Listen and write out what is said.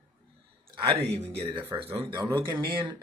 I didn't even get it at first. Don't look at me and